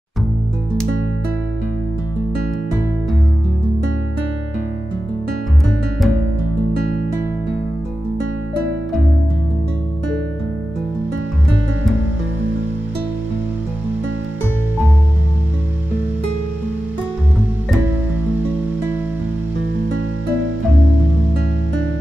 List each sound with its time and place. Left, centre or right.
5.7 s music: centre